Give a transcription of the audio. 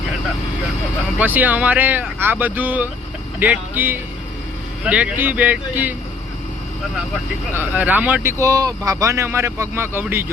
પછી અમારે આ બધું ડેટકી ડેટકી બેટકી રામટીકો ભાભાને અમારે પગમાં કવડી ગયો.